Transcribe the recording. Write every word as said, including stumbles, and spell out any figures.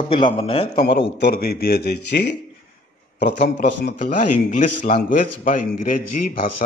ପିଲାମାନେ, ତମର ଉତ୍ତର ଦେଇ ଦିଆଯାଇଛି। ପ୍ରଥମ ପ୍ରଶ୍ନ ଥିଲା, ଇଂଲିଶ ଲାଙ୍ଗୁଏଜ ବା ଇଂରେଜୀ ଭାଷା।